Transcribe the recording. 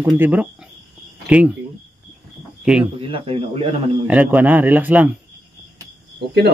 Kunti, bro. King. King. Pagila kayo na ulian naman mo. Ay, ko na, relax lang. Okay na.